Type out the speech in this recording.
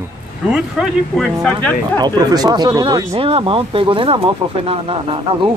Tudo foi de cuia, que sai direto. Ah, o professor comprou dois? Nem na mão, pegou nem na mão, foi na luva.